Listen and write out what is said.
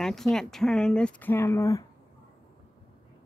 I can't turn this camera.